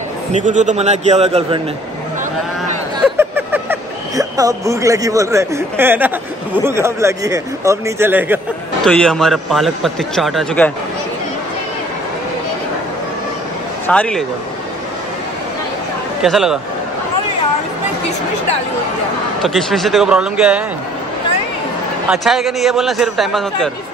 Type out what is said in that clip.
निकुंज को तो मना किया हुआ है गर्लफ्रेंड ने। अब भूख लगी बोल रहे हैं ना, भूख अब लगी है, अब नहीं चलेगा। तो ये हमारा पालक पत्ती चाट आ चुका है, सारी ले जाओ। कैसा लगा? अरे यार इसमें किशमिश डाली हुई है। तो किशमिश से तेरे को प्रॉब्लम क्या है? नहीं। अच्छा है कि नहीं ये बोलना, सिर्फ टाइम पास मत कर।